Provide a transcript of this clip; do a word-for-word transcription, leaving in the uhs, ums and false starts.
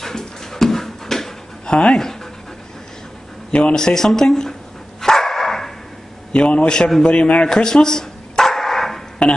Hi. You want to say something? You want to wish everybody a Merry Christmas? And a